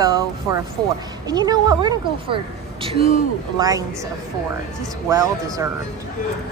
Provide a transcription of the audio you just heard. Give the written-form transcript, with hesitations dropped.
Go for a 4. And you know what? We're going to go for 2 lines of 4. This is well deserved.